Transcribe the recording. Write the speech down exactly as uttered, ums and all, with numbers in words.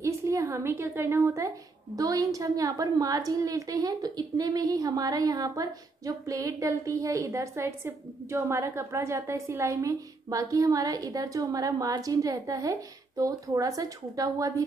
इसलिए हमें क्या करना होता है, दो इंच हम यहाँ पर मार्जिन लेते हैं। तो इतने में ही हमारा यहाँ पर जो प्लेट डलती है इधर साइड से जो हमारा कपड़ा जाता है सिलाई में, बाकी हमारा इधर जो हमारा मार्जिन रहता है तो थोड़ा सा छूटा हुआ भी।